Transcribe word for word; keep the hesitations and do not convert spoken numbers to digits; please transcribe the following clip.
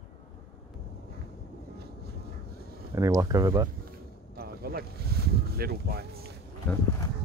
Any luck over there? Uh, I got like little bites. Yeah.